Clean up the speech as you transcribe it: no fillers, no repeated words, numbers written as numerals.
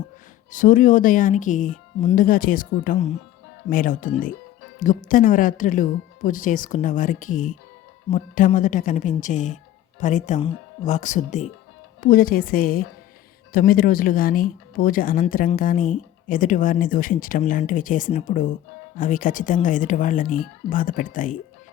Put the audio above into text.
సూర్యోదయానికి ముందుగా చేసుకోవటం మేలవుతుంది. గుప్త నవరాత్రులు పూజ చేసుకున్న వారికి మొట్టమొదట కనిపించే ఫలితం వాక్శుద్ధి. పూజ చేసే 9 రోజులు కానీ పూజ అనంతరం కానీ ఎదుటి వారిని దూషించడం లాంటివి చేసినప్పుడు అవి ఖచ్చితంగా ఎదుటి వాళ్ళని బాధ పెడతాయి.